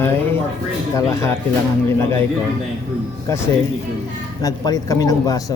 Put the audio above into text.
Ay kalahati lang ang linagay ko kasi nagpalit kami ng baso.